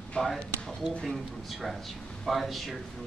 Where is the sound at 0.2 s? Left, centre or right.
Left.